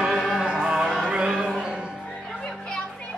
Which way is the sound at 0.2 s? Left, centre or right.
Centre.